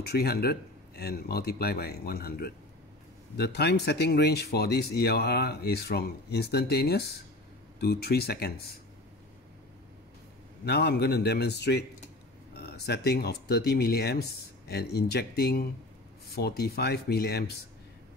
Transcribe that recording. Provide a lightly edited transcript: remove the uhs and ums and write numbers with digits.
300 and multiply by 100. The time setting range for this ELR is from instantaneous to 3 seconds. Now I'm going to demonstrate setting of 30 milliamps and injecting 45 milliamps.